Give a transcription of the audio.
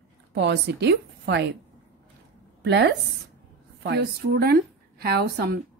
Positive 5 plus 5. Your student have some